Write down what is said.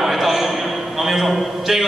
我还造王明说这个。